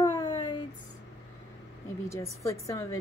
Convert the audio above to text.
Sides. Maybe just flick some of it.